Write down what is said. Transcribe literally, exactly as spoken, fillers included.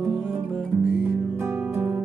È un bambino.